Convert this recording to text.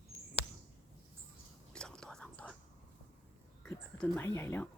สองตัวสองตัว ขึ้นไปบนต้นไม้ใหญ่แล้ว